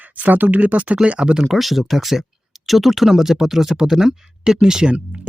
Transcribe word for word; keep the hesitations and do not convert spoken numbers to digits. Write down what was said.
স্নাতক degree pass থাকলে আবেদন করার সুযোগ থাকছে। চতুর্থ নম্বর যে পদ রয়েছে, পদের নাম টেকনিশিয়ান।